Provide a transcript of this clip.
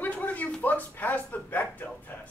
Which one of you fucks passed the Bechdel test?